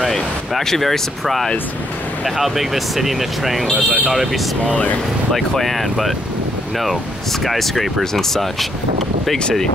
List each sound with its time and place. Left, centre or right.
0.0 s speech: centre
3.7 s speech: right
4.1 s speech: centre
5.6 s speech: centre
7.4 s speech: centre
9.4 s speech: left